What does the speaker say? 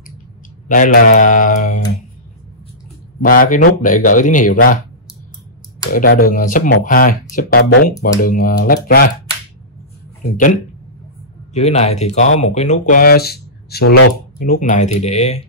Đây là ba cái nút để gửi tín hiệu ra, gửi ra đường sub 12, sub 34 và đường left right, đường chính. Dưới này thì có một cái nút solo, cái nút này thì để.